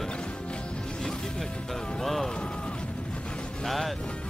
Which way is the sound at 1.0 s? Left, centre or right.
Centre.